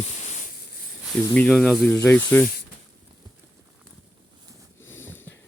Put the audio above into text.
Jest milion razy lżejszy.